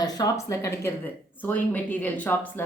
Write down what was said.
ஷாப்ஸில் கிடைக்கிறது, sowing material ஷாப்ஸில்.